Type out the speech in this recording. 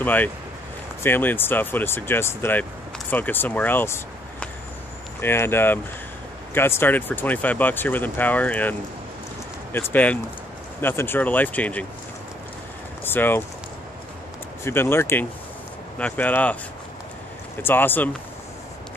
My family and stuff would have suggested that I focus somewhere else. And got started for 25 bucks here with Empower, and it's been nothing short of life-changing. So if you've been lurking, knock that off. It's awesome.